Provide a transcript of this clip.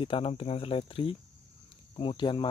Ditanam dengan seledri, kemudian.